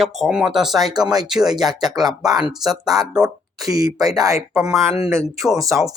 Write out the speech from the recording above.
จ้าของมอเตอร์ไซค์ก็ไม่เชื่ออยากจะกลับบ้านสตาร์ทรถขี่ไปได้ประมาณหนึ่งช่วงเสา